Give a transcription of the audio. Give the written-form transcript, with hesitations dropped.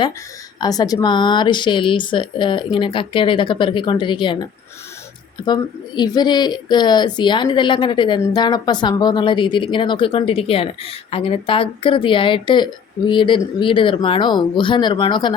സച്ചു മാറി ഷെൽസ് ഇങ്ങനെ കക്കയുടെ ഇതൊക്കെ പെറുക്കിക്കൊണ്ടിരിക്കുകയാണ്. അപ്പം ഇവർ സിയാൻ ഇതെല്ലാം കണ്ടിട്ട് ഇതെന്താണപ്പം സംഭവം എന്നുള്ള രീതിയിൽ ഇങ്ങനെ നോക്കിക്കൊണ്ടിരിക്കുകയാണ്. അങ്ങനെ തകൃതിയായിട്ട് വീട് നിർമ്മാണവും ഗുഹ നിർമ്മാണവും ഒക്കെ.